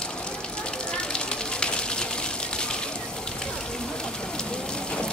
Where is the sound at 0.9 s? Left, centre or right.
Centre.